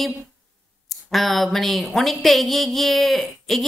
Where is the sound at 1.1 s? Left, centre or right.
Centre.